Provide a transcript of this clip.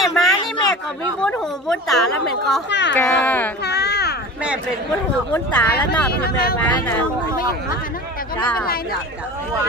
มานี่แม่ก็มีบุญหูบุญต๋าแล้วแม่ก็ ค่ะ ค่ะ แม่เป๋นบุญหูบุญต๋าแล้วเนาะ ตี้แม่มานะ ไม่อยู่นะคะเนาะ แต่ก็ไม่เป็นไรเนาะ เจ้า เจ้า